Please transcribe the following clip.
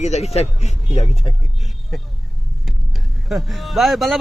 Jagi, jagi, jagi, jagi. Bye, bala.